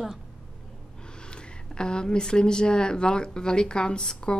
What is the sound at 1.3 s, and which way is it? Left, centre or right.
Speech, left.